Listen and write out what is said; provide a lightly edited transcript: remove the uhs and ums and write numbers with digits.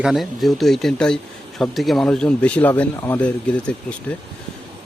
এখানে, যেহেতু এই ট্রেনটাই সবথেকে মানুষজন বেশি লাভেন আমাদের গেদে চেকপোস্টে।